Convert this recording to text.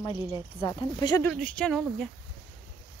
Ali ile etti zaten. Paşa dur, düşeceksin oğlum, gel.